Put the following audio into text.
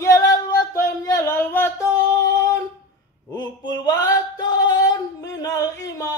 Yalal waton, yalal waton, hubul waton minal iman.